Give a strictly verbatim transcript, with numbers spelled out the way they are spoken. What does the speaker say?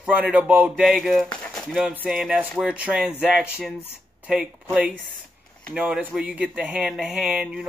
Front of the bodega. You know what I'm saying? That's where transactions take place. You know, that's where you get the hand-to-hand, you know.